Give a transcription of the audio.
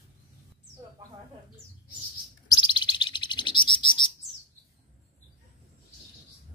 (no speech)